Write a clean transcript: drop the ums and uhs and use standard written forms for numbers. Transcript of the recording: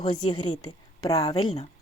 Зігріти. Правильно.